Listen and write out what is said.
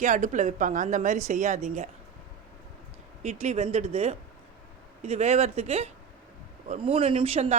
அடுப்பில் வைப்பாங்க. அந்த மாதிரி செய்யாதீங்க. இட்லி வெந்துடுது. இது வேவறதுக்கு ஒரு 3 நிமிஷம்தான்.